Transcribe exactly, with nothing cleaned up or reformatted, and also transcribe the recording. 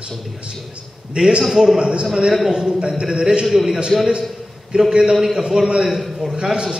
Obligaciones. De esa forma, de esa manera conjunta, entre derechos y obligaciones, creo que es la única forma de forjar sociedades.